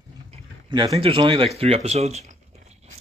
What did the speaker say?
Yeah, I think there's only like 3 episodes.